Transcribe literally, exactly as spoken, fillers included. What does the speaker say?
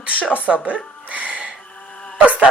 Trzy osoby.